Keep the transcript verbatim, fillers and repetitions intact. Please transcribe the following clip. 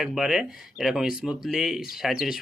একবারে এরকম স্মুথলি সাঁত্রিশ।